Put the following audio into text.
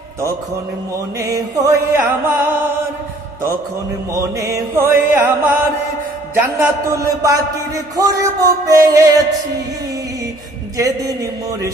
তখন মনে হয় আমার, তখন মনে হয় আমার জান্নাতুল বাকির খুশবু পেয়েছি। যেদিন মোর।